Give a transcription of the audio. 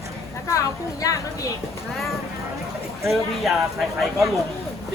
แล้วก็เอากุ้งย่างนั่นอีก ซื้อพี่ยาใครๆก็ลุม